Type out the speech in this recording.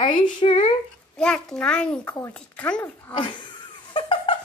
Are you sure? Yeah, it's not any cold. It's kind of hot.